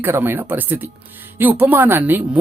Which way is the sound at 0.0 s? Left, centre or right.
Right.